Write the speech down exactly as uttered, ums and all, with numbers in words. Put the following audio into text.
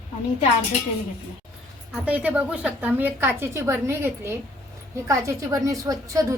आणि इथे अर्ध तेल घेतलं. आता इथे बघू शकता, मी एक काचेची बरणी घेतली. ही काचेची बरणी स्वच्छ धुतली.